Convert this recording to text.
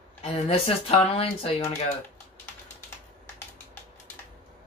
And then this is tunneling, so you want to go.